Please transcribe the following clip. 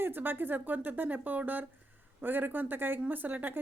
बाकीचा कोणतं धन्या पावडर वगैरे कोणता काही मसाला टाकायचा.